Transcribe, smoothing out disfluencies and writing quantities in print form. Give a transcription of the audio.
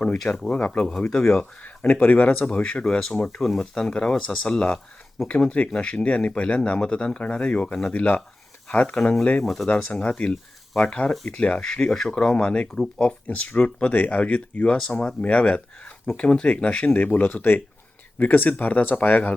पण विचारपूर्वक आपलं भवितव्य आणि परिवाराचं भविष्य डोळ्यासमोर ठेवून मतदान करावं, असा सल्ला मुख्यमंत्री एकनाथ शिंदे यांनी पहिल्यांदा मतदान करणाऱ्या युवकांना दिला. हातकणंगले मतदारसंघातील वाठार इथल्या श्री अशोकराव माने ग्रुप ऑफ इन्स्टिट्यूटमध्ये आयोजित युवा संवाद मेळाव्यात मुख्यमंत्री एकनाथ शिंदे बोलत होते. विकसित भारताचा पाया घाल.